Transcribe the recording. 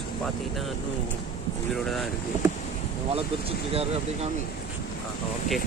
பார்த்தீங்கன்னா இன்னும் உயிரோடு தான் இருக்குது. வலை பிரிச்சுட்டு இருக்காரு அப்படி காமி. ஓகே.